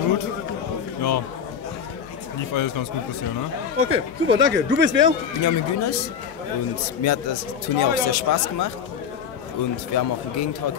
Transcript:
Gut. Ja, lief alles ganz gut bisher, ne? Okay, super, danke. Du bist wer? Benjamin Günes und mir hat das Turnier auch sehr Spaß gemacht und wir haben auch ein Gegentor.